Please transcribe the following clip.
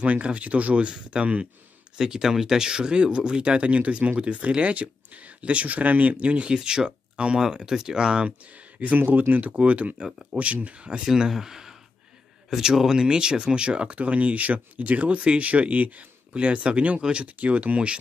В Майнкрафте тоже вот там всякие там летающие шары вылетают, они, то есть, могут и стрелять летающими шарами, и у них есть еще то есть изумрудный такой вот очень сильно зачарованный меч, с помощью которого они еще и дерутся еще, и пуляются огнем, короче, такие вот мощные.